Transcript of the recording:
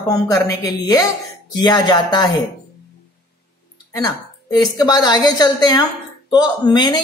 Perform करने के लिए किया जाता है, है ना। इसके बाद आगे चलते हैं हम। तो मैंने।